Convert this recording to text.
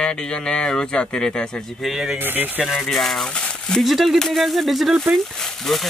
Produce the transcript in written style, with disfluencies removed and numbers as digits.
नया डिजाइन नया रोज आते रहता है सर जी। फिर ये देखिए डिजिटल में भी आया हूँ। डिजिटल कितने का है sir? Digital print? 200।